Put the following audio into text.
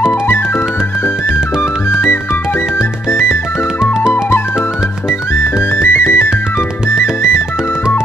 (no speech)